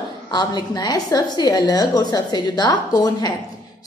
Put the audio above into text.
आप लिखना है सबसे अलग और सबसे जुदा कौन है।